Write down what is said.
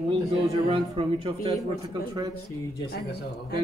Wool goes around from each of that vertical threads. Si Jessica Soho. Then